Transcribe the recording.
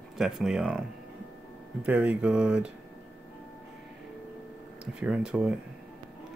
Definitely very good if you're into it.